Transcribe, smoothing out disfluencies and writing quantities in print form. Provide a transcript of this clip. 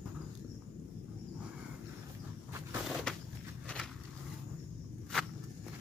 (no speech)